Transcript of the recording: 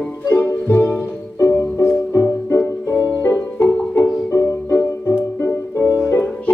(no speech)